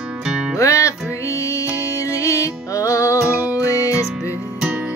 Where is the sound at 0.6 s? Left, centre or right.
Left.